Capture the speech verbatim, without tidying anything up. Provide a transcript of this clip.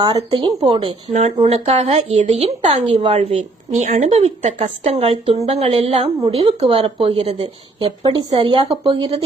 பாரத்தையும் போடு. நான் உனக்காக எதையும் தாங்கி வாழ்வேன். நீ அனுபவித்த கஷ்டங்கள் துன்பங்கள் எல்லாம் முடிவுக்கு வரப்போகிறது. எப்படி சரியாக போகிறது?